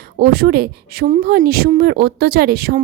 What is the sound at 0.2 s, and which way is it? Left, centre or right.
Speech, right.